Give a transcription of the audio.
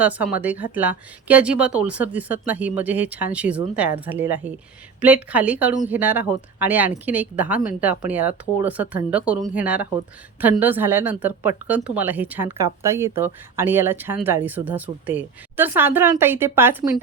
असा मध्ये घातला की अजिबात ओलसर दिसत नाही, म्हणजे हे छान शिजून तयार झालेलं आहे. प्लेट खाली काढून घेणार आहोत आणि आणखीन एक 10 मिनटं आपण याला थोडंसं थंड करून घेणार आहोत. थंड झाल्यानंतर पटकन तुम्हाला हे छान कापता येतं आणि याला छान जाळीसुद्धा सुटते. तर साधारणतः इथे 5 मिनिटं.